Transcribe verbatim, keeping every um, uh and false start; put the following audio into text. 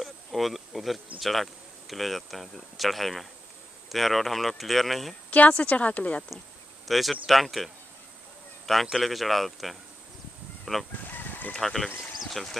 वो उधर चढ़ा के ले जाते हैं चढ़ाई में। तो यहाँ रोड हम लोग क्लियर नहीं है। क्या से चढ़ा के ले जाते हैं? तो ऐसे टांग के टांग के लेके चढ़ा देते हैं, मतलब उठा के लेके चलते हैं।